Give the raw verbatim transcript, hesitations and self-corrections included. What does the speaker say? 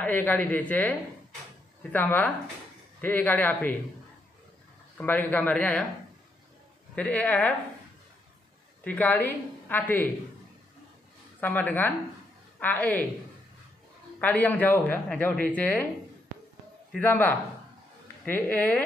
A E kali D C ditambah D E kali A B. Kembali ke gambarnya ya. Jadi E F dikali A D sama dengan A E kali yang jauh ya, yang jauh D C ditambah D E.